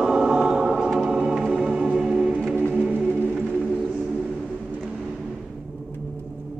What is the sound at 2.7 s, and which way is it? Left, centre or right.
Music, right.